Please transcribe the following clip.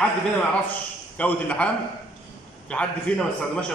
حد فينا ما يعرفش كوة اللحام؟ في حد فينا ما استخدمهاش؟